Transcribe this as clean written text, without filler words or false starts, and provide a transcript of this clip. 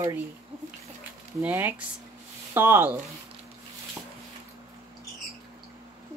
Next, tall.